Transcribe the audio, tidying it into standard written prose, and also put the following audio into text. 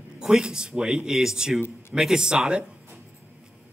Quickest way is to make it solid.